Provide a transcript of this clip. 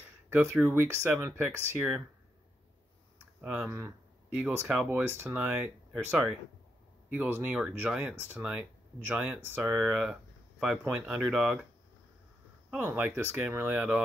Go through week 7 picks here. Eagles, Cowboys tonight. Or sorry, Eagles, New York Giants tonight. Giants are a 5-point underdog. I don't like this game really at all.